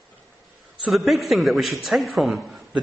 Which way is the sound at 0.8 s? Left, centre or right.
Centre.